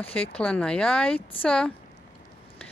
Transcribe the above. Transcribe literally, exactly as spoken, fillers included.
Heklana jajca.